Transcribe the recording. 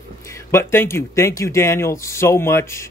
But thank you. Thank you, Daniel, so much.